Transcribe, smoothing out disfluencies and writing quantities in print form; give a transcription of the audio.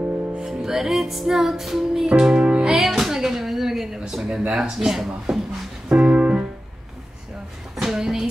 But it's not for me. Ay, mas maganda, mas maganda. Mas maganda, mas gusto mo. So,